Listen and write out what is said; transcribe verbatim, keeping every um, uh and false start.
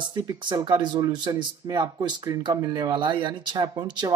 अस्सी पिक्सल का रिजोल्यूशन इसमें आपको स्क्रीन का मिलने वाला है, यानी छह पॉइंट।